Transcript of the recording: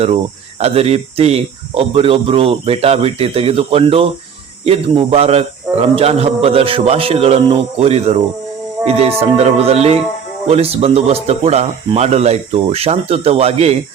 ಅದೇ ರೀತಿ ಒಬ್ಬರಿಗೊಬ್ಬರು ಭೇಟಾಭೇಟಿ ತೆಗೆದುಕೊಂಡು ಈದ್ ಮುಬಾರಕ್, ರಂಜಾನ್ ಹಬ್ಬದ ಶುಭಾಶಯಗಳನ್ನು ಕೋರಿದರು. ಇದೇ ಸಂದರ್ಭದಲ್ಲಿ ಪೊಲೀಸ್ ಬಂದೋಬಸ್ತ್ ಕೂಡ ಮಾಡಲಾಯಿತು. ಶಾಂತಿಯುತವಾಗಿ.